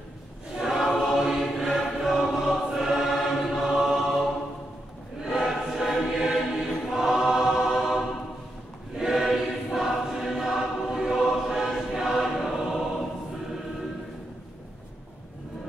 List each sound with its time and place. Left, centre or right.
0.6 s choir: centre
5.4 s choir: centre